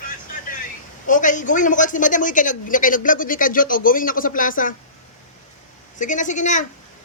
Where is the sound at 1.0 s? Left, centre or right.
Left.